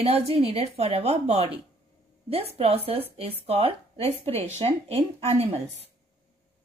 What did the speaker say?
Energy needed for our body. This process is called respiration in animals.